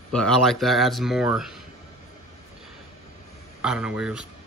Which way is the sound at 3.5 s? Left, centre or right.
Centre.